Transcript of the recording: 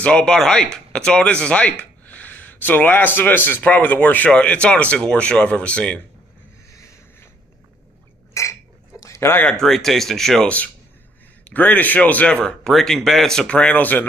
It's all about hype. That's all it is, is hype. So The Last of Us is probably the worst show. It's honestly the worst show I've ever seen. And I got great taste in shows. Greatest shows ever. Breaking Bad, Sopranos, and